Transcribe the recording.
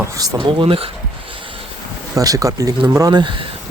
Встановлених. Перший капельник мембрани.